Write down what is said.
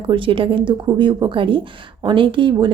করছি, এটা কিন্তু খুবই উপকারী। অনেকেই বলে।